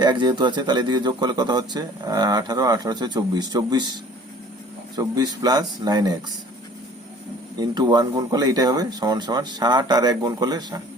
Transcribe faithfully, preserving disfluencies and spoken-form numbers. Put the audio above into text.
এক যেহেতু আছে, তাহলে এদিকে যোগ করলে কত হচ্ছে? আঠারো, আঠারো ছয় চব্বিশ, চব্বিশ, চব্বিশ plus nine x into one গুণ করলে এটাই হবে, সমান সমান ষাট আর এক গুণ করলে ষাট।